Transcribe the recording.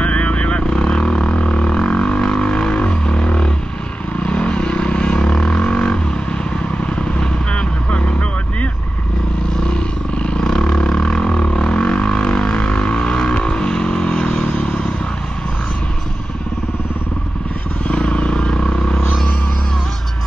Don't know how many laps of that. Arms are fucking tired now.